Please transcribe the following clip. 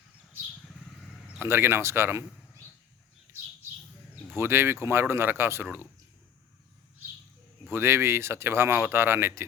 అందరికీ నమస్కారం. భూదేవి కుమారుడు నరకాసురుడు. భూదేవి సత్యభామ అవతారాన్ని ఎత్తింది.